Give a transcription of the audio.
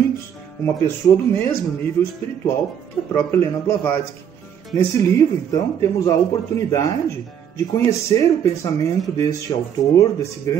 Muitos, uma pessoa do mesmo nível espiritual que a própria Helena Blavatsky. Nesse livro, então, temos a oportunidade de conhecer o pensamento deste autor, desse